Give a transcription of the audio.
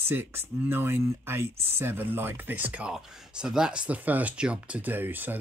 6987 like this car. So that's the first job to do. So